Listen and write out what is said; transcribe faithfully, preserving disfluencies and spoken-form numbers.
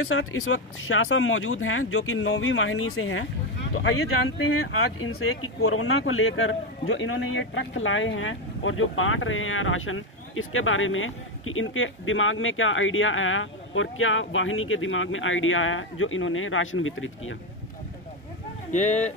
साथ इस वक्त शाह साहब मौजूद हैं जो कि नौवीं वाहिनी से हैं। तो आइए जानते हैं आज इनसे कि कोरोना को लेकर जो इन्होंने ये ट्रक लाए हैं और जो बांट रहे हैं राशन, इसके बारे में कि इनके दिमाग में क्या आइडिया आया और क्या वाहिनी के दिमाग में आइडिया आया जो इन्होंने राशन वितरित किया। ये।